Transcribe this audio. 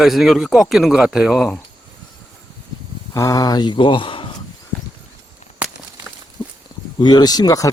있으니까 이렇게 꺾이는 것 같아요. 아, 이거 의외로 심각할.